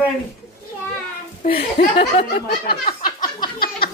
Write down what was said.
Baby. Yeah. In my face.